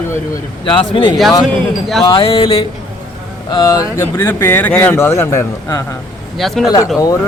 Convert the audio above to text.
ജാസ്മിനെ വായയില് ഗബ്രിന്റെ പേരൊക്കെ ഞാൻ കണ്ടു, അത് കണ്ടായിരുന്നു. ജാസ്മിൻ. അല്ല, ഓരോ.